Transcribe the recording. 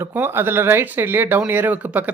இருக்கும். அதில் ரைட் சைட்லேயே டவுன் ஏரோவுக்கு பக்கத்தில்.